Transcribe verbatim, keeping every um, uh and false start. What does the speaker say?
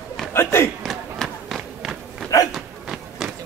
Henti.